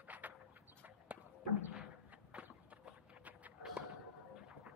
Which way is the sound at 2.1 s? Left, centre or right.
Right.